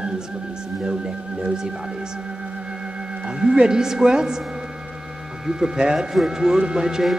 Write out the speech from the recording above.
For these no-neck nosy bodies. Are you ready, Squirts? Are you prepared for a tour of my chamber?